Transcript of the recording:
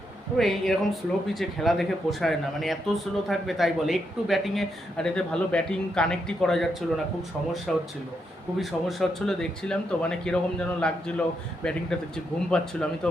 তবে এরকম স্লো পিচে খেলা দেখে পোষায় না, মানে এত স্লো থাকবে তাই বলে। একটু ব্যাটিংয়ে, আর এতে ভালো ব্যাটিং কানেক্টই করা যাচ্ছিলো না, খুব সমস্যা হচ্ছিলো, খুবই সমস্যা হচ্ছিলো। দেখছিলাম তো মানে কীরকম যেন লাগছিলো ব্যাটিংটা, দেখছি ঘুম পাচ্ছিলো। আমি তো।